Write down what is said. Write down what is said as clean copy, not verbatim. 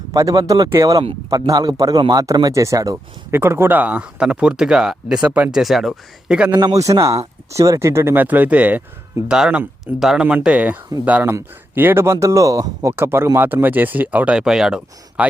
10 బంతుల్లో కేవలం 14 పరుగులు మాత్రమే చేశాడు. ఇక్కడ కూడా తను పూర్తిగా డిసప్పాయింట్ చేశాడు. ఇక నిన్న ముగిసిన చివరి T20 మ్యాచ్లో అయితే దారుణం, దారుణం అంటే దారుణం. 7 బంతుల్లో ఒక్క పరుగు మాత్రమే చేసి అవుట్ అయిపోయాడు. ఆ